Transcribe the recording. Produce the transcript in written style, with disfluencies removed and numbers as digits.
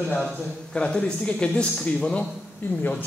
Le altre caratteristiche che descrivono il mio oggetto.